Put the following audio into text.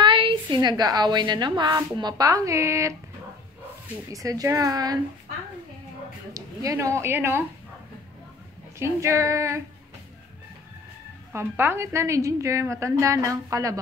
Guys, sinag-aaway na naman, pumapangit. Yung isa dyan. Yan o, yan o. Ginger. Ang pangit na ni Ginger, matanda ng kalabaw.